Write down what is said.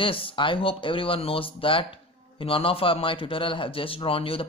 Yes, I hope everyone knows that in one of my tutorial I have just drawn you the